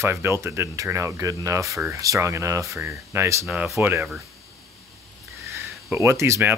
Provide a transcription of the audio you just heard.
I've built that didn't turn out good enough or strong enough or nice enough, whatever. But what these